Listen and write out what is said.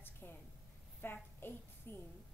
Can. Fact 18.